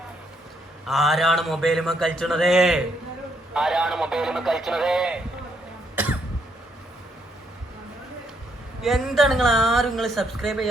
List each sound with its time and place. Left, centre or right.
0.9 s speech: centre
6.0 s cough: centre
8.8 s speech: centre